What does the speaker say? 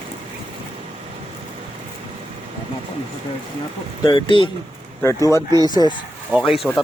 Tama po, nasa 30 na po. 30. 31 pieces. Okay, so.